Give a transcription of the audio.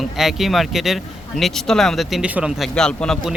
একই মার্কেটের নিচতলায় আমাদের তিনটি শোরুম থাকবে, আলপনা।